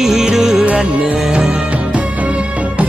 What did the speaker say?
않네.